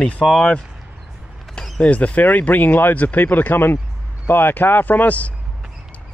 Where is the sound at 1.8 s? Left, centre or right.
Left.